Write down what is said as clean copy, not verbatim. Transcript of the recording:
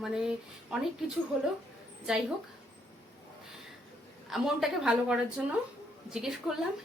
মানে অনেক কিছু হলো। যাই হোক, মনটাকে ভালো করার জন্য জিজ্ঞেস করলাম।